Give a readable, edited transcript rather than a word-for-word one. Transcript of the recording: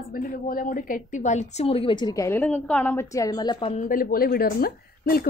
Husband ഇതുപോലെ അങ്ങോട്ട് കെട്ടി വലിച്ചു മുറുകി വെച്ചിരിക്കുക. അല്ലെങ്കിൽ നിങ്ങൾക്ക് കാണാൻ പറ്റിയാലും നല്ല പന്തൽ പോലെ വിടർന്ന് നിൽക്കും.